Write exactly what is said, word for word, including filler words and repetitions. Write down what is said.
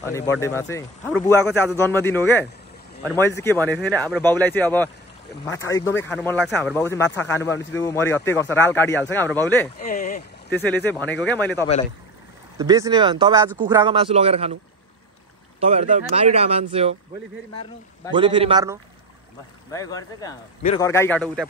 अनि बर्थडेमा चाहिँ हाम्रो बुवाको चाहिँ आज जन्मदिन हो क्या। अनि मैले चाहिँ के भनेको थिएँ भने हाम्रो बाउलाई चाहिँ अब माछा एकदमै खानु मन लाग्छ, हाम्रो बाउ चाहिँ माछा खानु भयो भने चाहिँ त्यो मरिहत्ते गर्छ, राल काटिहाल्छ क्या हाम्रो बाउले। त्यसैले चाहिँ भनेको क्या मैले तपाईँलाई। त्यो बेच्ने हो भने तपाईँ आज कुखुराको मासु लगेर खानु, तपाईँहरू त मारिरहेको मान्छे हो। भोलि फेरि मार्नु, भोलि फेरि मार्नु। भाइ घर चाहिँ कहाँ हो? मेरो घर गाईघाट उता।